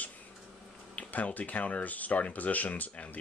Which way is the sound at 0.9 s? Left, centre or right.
Left.